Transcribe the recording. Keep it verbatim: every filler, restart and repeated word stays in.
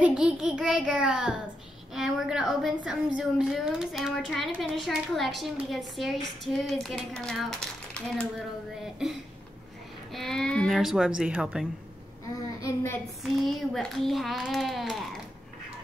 The Geeky Gray Girls. And we're gonna open some Tsum Tsums, and we're trying to finish our collection because Series two is gonna come out in a little bit. And, and there's Wubbzy helping. Uh, and let's see what we have.